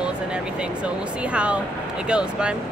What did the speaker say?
And everything. So we'll see how it goes, but I'm